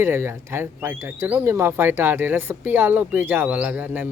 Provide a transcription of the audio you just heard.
တယ်ဗျ။ Thai fighter ကျွန်တော်မြန်မာ fighter တွေလည်း speed up လုပ်ပေးကြပါလားဗျ။ နာမ